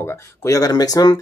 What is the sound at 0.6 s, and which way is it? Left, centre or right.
Speech, left.